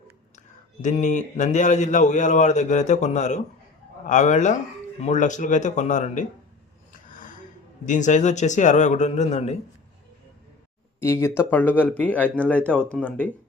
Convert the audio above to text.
దీన్ని నంద్యాల జిల్లా ఉయ్యాలవాడ దగ్గర అయితే కొన్నారు. ఆ వేళ 3 లక్షలకైతే అయితే కొన్నారండి. దీని సైజు వచ్చేసి 61 ఉంటుందండి. ఈ గిత్త పళ్ళు కలిపి 5 నెలలు అయితే అవుతుందండి.